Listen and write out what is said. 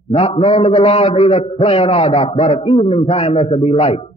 Not known to the Lord, neither clear nor dark, but at evening time there shall be light.